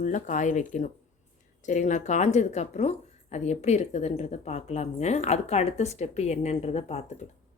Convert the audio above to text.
காய வைக்கணும். சரிங்களா? காஞ்சதுக்கப்புறம் அது எப்படி இருக்குதுன்றதை பார்க்கலாமுங்க. அதுக்கு அடுத்த ஸ்டெப்பு என்னன்றதை பார்த்துக்கலாம்.